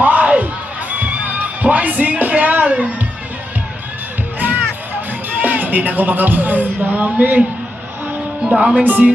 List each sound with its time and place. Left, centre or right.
0.0 s music: right
4.4 s music: right
5.3 s speech: right
8.4 s music: centre
8.8 s speech: right